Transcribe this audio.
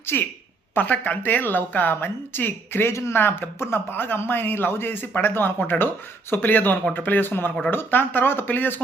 పటక్ అంటే ఒక మంచి క్రేజ్ ఉన్న డబ్బున్న బాగా అమ్మాయిని లవ్ చేసి పడేద్దాం అనుకుంటాడు. సో పెళ్లి చేద్దాం అనుకుంటాడు, పెళ్లి చేసుకుందాం అనుకుంటాడు. దాని తర్వాత పెళ్లి చేసుకున్న.